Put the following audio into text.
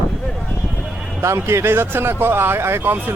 দাম কি এটাই যাচ্ছে না আগে কম ছিল?